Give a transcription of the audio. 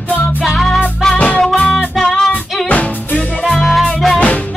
構わない。捨てないで。